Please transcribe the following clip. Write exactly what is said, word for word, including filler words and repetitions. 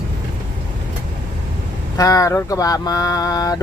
ถ้ารถกระบะมา